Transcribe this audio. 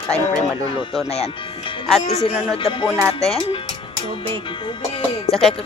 Time frame maluluto na yan. At isinunod na po natin. Tubig. Tubig. Saka.